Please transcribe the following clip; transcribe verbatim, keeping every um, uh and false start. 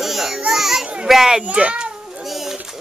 Red.